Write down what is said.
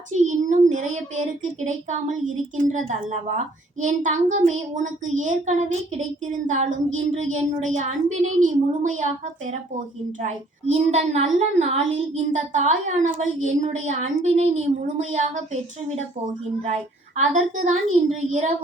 இன்னும் நிறைய பேருக்கு கிடைக்காமல் இருக்கின்றதல்லவா? என் தங்கமே, உனக்கு ஏற்கனவே கிடைத்திருந்தாலும் இன்று என்னுடைய அன்பினை நீ முழுமையாக பெறப்போகின்றாய். இந்த நல்ல நாளில் இந்த தாயானவள் என்னுடைய அன்பினை நீ முழுமையாக பெற்றுவிடப் போகின்றாய். அதற்கு தான் இன்று இரவு.